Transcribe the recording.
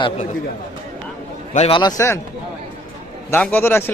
আপনাদের ভাই ভালো আছেন? দাম কত রাখছিলেন?